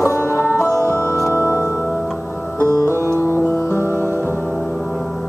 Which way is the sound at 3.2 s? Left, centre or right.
Left.